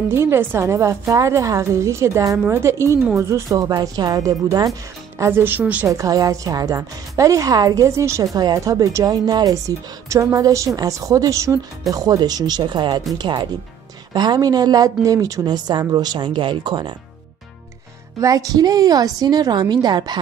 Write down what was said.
رسانه و فرد حقیقی که در مورد این موضوع صحبت کرده بودن ازشون شکایت کردم، ولی هرگز این شکایت ها به جایی نرسید، چون ما داشتیم از خودشون به خودشون شکایت می‌کردیم و همین علت نمی‌تونستم روشنگری کنم. وکیل یاسین رامین در.